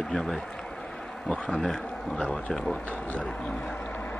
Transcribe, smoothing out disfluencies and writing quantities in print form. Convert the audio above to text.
Południowej ochrony załodze od zalewnienia.